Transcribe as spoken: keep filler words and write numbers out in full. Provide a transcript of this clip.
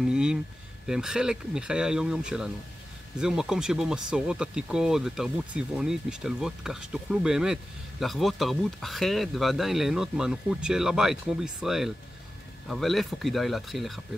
והם חלק מחיי היום-יום שלנו. זהו מקום שבו מסורות עתיקות ותרבות צבעונית משתלבות כך שתוכלו באמת לחוות תרבות אחרת ועדיין ליהנות מהנוחות של הבית, כמו בישראל. אבל איפה כדאי להתחיל לחפש?